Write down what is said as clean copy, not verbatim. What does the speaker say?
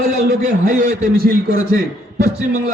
হাজার লোকের হাইওয়েতে মিছিল করেছে। পশ্চিমবাংলা।